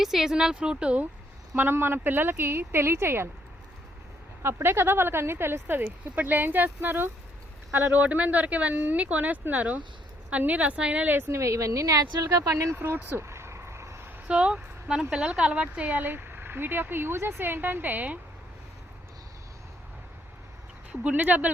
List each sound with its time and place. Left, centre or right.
0.0 s speech: centre
1.5 s speech: right
4.4 s speech: right
5.8 s speech: right
11.0 s speech: right
11.3 s speech: right
13.1 s vehicle: right
14.3 s speech: centre
20.9 s speech: right